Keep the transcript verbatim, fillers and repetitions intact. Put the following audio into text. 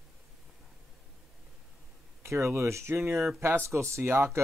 Kira Lewis Junior, Pascal Siakam.